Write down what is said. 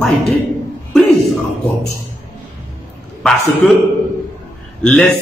Pas été prises en compte. Parce que les